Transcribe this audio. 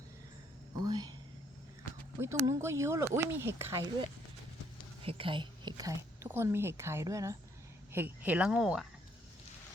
โอ้ย อุ้ยตรงนู้นก็เยอะเลยอุ้ยมีเห็ดไข่ด้วย เห็ดไข่เห็ดไข่ทุกคนมีเห็ดไข่ด้วยนะ เห็ดละโงกอ่ะ